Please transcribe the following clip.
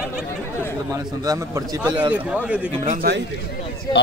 माने सुन रहा है मैं पर्ची पे इमरान भाई।